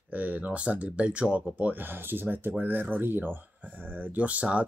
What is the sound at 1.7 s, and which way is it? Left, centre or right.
Speech, right.